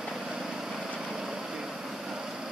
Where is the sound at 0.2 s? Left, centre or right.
Centre.